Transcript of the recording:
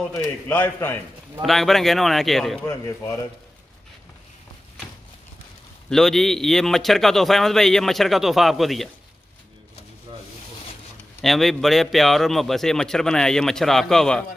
तो एक life time. रंग बिरंगे ना होना कह रहे हो। रंग बिरंगे फारग। लो जी, ये मच्छर का तोहफा है अहमद भाई, ये मच्छर का तोहफा आपको दिया है भाई, बड़े प्यार और मोहब्बत से मच्छर बनाया, ये मच्छर आपका हुआ।